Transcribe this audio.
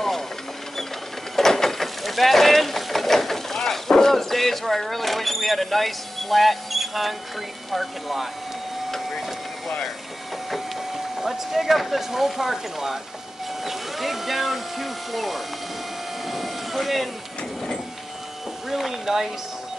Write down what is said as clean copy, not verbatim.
Hey Batman, it's one of those days where I really wish we had a nice flat concrete parking lot. Let's dig up this whole parking lot, dig down 2 floors, put in really nice